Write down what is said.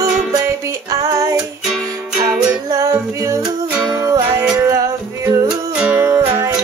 Baby, I will love you, I love you, I.